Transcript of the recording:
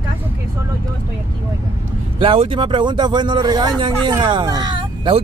Caso que solo yo estoy aquí, oiga. La última pregunta fue, no lo regañan, hija. La